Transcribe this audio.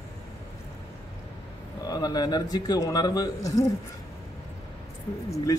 നല്ല എനർജിക്ക് ഉണർവ്. ഇംഗ്ലീഷ്.